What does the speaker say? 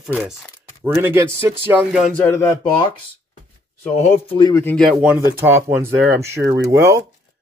For this. We're going to get 6 Young Guns out of that box. So hopefully we can get one of the top ones there. I'm sure we will.